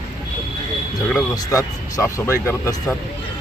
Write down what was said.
झगडत असतात, साफसफाई करत असतात.